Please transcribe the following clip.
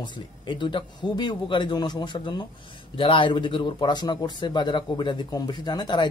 মুসলি, এই দুইটা খুবই উপকারী যৌন সমস্যার জন্য। যারা আয়ুর্বেদিকের উপর পড়াশোনা করছে বা যারা কবিরাজি কম বেশি জানে তারা।